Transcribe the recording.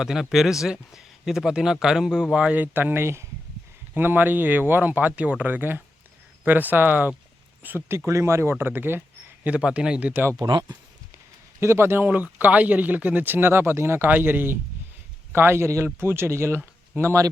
பார்த்திங்கன்னா பெருசு. இது பார்த்திங்கன்னா கரும்பு, வாழை, தென்னை இந்த மாதிரி ஓரம் பாத்தி ஓட்டுறதுக்கு, பெருசாக சுற்றி குழி மாதிரி ஓட்டுறதுக்கு இது பார்த்திங்கன்னா இது தேவைப்படும். இது பார்த்திங்கன்னா உங்களுக்கு காய்கறிகளுக்கு இந்த சின்னதாக பார்த்திங்கன்னா காய்கறிகள், பூச்செடிகள் இந்த மாதிரி.